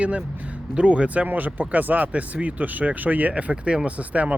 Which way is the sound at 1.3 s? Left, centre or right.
Right.